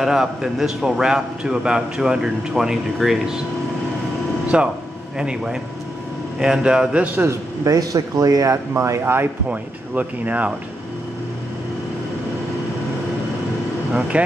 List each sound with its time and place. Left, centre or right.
0.0 s a man's voice: centre
4.5 s a man's voice: centre
7.2 s speech: right
9.0 s speech: right
9.5 s speech: right
14.1 s speech: right